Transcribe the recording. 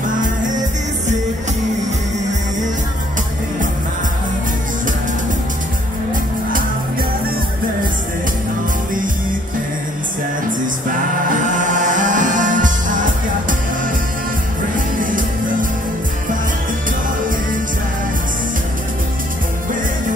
My head is aching, my mouth is dry. I've got a thirst that only you can satisfy. I've got the bring me a cup, pop the cork and try to when.